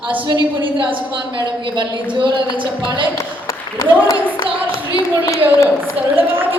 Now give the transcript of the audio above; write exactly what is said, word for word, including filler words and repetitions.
ಅಶ್ವಿನಿ ಪುನೀತ್ ರಾಜ್ಕುಮಾರ್ ಮೇಡಮ್ಗೆ ಬರಲಿ ಜೋರಾದ ಚಪ್ಪಾಳೆ. ರೋರಿಂಗ್ ಸ್ಟಾರ್ ಶ್ರೀ ಮುರಳಿ ಅವರು ಸರಳವಾಗಿ.